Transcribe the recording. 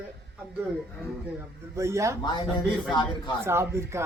Abdul. Okay, Abdul Bhaiya. My name is Sabir Khan. Sabir Khan.